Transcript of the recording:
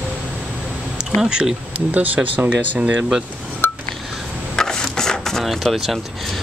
Actually, it does have some gas in there, but I thought it's empty.